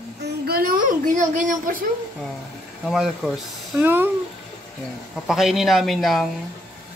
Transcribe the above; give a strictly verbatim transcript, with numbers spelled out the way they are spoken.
Ang galing mo, ganyan-ganyan pa siya. Ah, uh, of course. Ano? Yan. Papakainin namin ng.